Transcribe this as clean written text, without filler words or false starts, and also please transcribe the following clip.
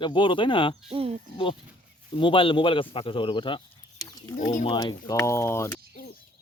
এটা বড়, তাই না? মোবাইল কাছে পাকা সব বেটা। ও মাই গড।